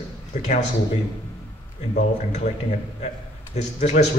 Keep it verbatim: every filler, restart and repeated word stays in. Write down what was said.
The council will be involved in collecting it. There's, there's less.